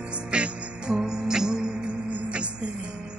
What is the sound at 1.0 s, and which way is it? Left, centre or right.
Music, centre.